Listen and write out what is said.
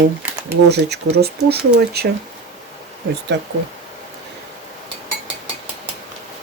Ложечку розпушувача, ось таку.